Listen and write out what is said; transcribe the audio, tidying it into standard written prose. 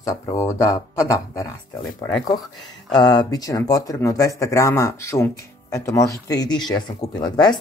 Zapravo da raste, lepo rekoh. Biće nam potrebno 200 grama šunke. Eto, možete i više, ja sam kupila 200.